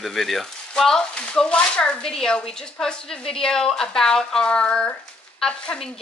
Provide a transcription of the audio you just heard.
The video. Well, go watch our video. We just posted a video about our upcoming